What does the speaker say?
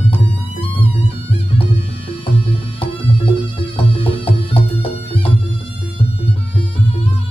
(no speech)